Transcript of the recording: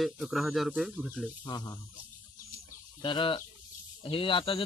11,000 रुपये भेटले. हां हां तर हे आता जर.